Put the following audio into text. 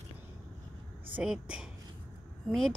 So it made.